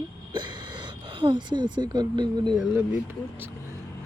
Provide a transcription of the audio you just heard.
ஆசை ஆசை கட்டின எல்லாமே போச்சு.